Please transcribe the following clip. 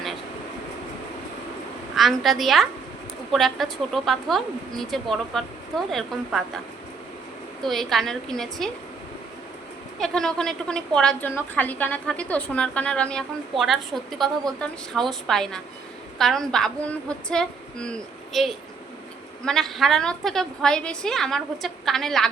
আংটা দিয়া উপরে একটা ছোট পাথর, নিচে বড় পাথর, এরকম পাতা। তো এই কানের কিনেছি এখানে ওখানে একটুখানি পরার জন্য। খালি কানে থাকি তো, সোনার কানের আমি এখন পরার সত্যি কথা বলতে আমি সাহস পাই না, কারণ বাবুন হচ্ছে এই মানে হারানোর থেকে ভয় বেশি আমার হচ্ছে কানে।